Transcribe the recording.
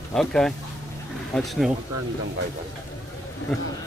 Okay. That's new.